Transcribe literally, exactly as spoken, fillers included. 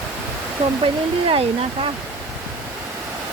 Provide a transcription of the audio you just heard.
ชมไปเรื่อยๆนะคะ